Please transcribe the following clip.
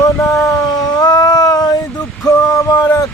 নাই, দুঃখ আমার।